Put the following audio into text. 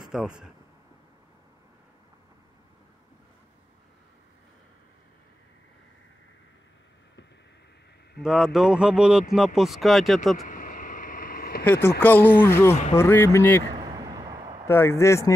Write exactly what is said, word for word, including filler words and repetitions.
Остался. Да, долго будут напускать этот, эту калужу, рыбник. Так, здесь не.